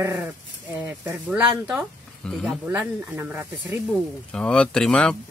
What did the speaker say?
Per bulan toh, 3 bulan 600.000. Oh, terima.